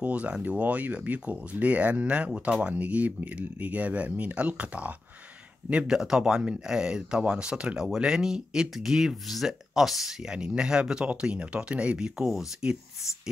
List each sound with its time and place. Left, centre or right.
0.0 s speech: right